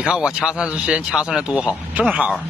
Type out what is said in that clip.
你看我掐算这时间掐算的多好，正好。